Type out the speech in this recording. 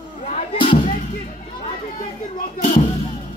Rajesh, take it. Rajesh, take it, walk.